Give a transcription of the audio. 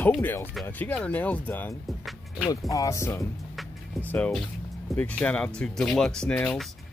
Toenails done. She got her nails done. They look awesome. So big shout out to Delux Nails.